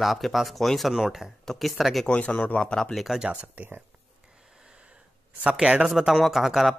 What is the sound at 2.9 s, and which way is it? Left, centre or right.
Speech, centre.